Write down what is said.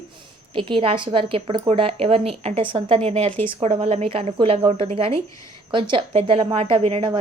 ఇక ఈ రాశి వారికి ఎప్పుడు కూడా ఎవరిని అంటే సొంత నిర్ణయాలు తీసుకోవడం వల్ల మీకు అనుకూలంగా ఉంటుంది. కానీ కొంచెం పెద్దల మాట వినడం.